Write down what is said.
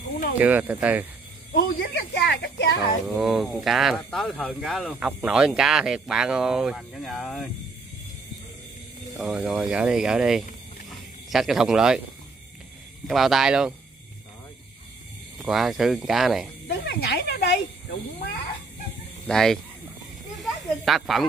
Chưa, từ từ. Ô, dính cá cha, cá cha. Ôi, con cá này. Tới thần cá luôn. Ốc nổi con cá thiệt bạn ơi. Rồi rồi, gỡ đi, gỡ đi. Xách cái thùng lại. Cái bao tay luôn. Quá khứ con cá này. Đứng này nhảy nó đi. Đụng má. Đây. Tác phẩm.